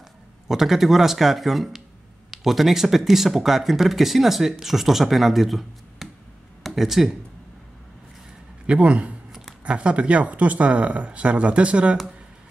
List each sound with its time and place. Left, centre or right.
0.5 s speech: centre
8.6 s speech: right